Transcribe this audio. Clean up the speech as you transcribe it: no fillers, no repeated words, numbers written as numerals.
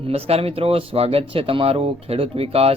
નમસ્કાર મિત્રો, સ્વાગત છે તમારું ખેડૂત વિકાસ.